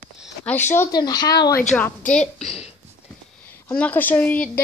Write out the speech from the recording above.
I showed them how I dropped it. I'm not gonna show you.